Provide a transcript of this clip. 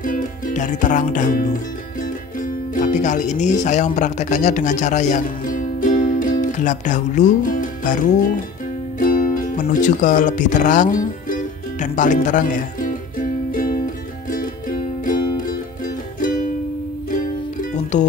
Dari terang dahulu. Tapi kali ini saya mempraktekannya dengan cara yang gelap dahulu, baru menuju ke lebih terang dan paling terang ya. Untuk